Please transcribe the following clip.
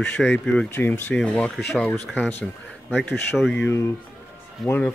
Boucher Buick GMC in Waukesha, Wisconsin. I'd like to show you one of